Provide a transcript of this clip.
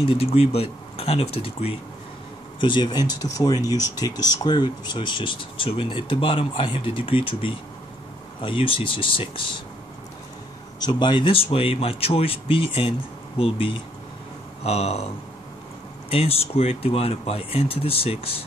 The degree, but kind of the degree, because you have n to the 4 and you take the square root, so it's just 2. And at the bottom I have the degree to be UC is just 6. So by this way, my choice Bn will be n squared divided by n to the 6.